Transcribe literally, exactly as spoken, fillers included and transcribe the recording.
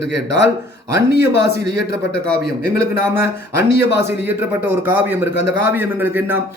கேட்டால் அந்நிய பாஷையில் இயற்றப்பட்ட காவியம். எங்களுக்கு நாம அந்நிய பாஷையில் இயற்றப்பட்ட ஒரு காவியம் இருக்கு. அந்த காவியம் எங்களுக்கு என்ன?